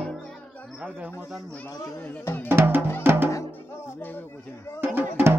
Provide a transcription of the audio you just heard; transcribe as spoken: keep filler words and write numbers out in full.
Nokal behungotan mo ba tibe। Tibe कुछ।